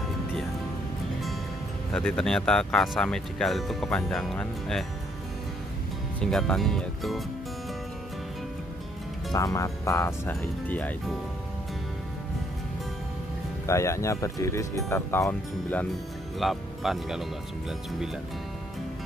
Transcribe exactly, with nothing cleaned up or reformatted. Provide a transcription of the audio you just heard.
Sahidya. Jadi ternyata Casa Medical itu kepanjangan eh singkatannya yaitu Samata Sahidya itu. Kayaknya berdiri sekitar tahun sembilan delapan kalau nggak sembilan sembilan.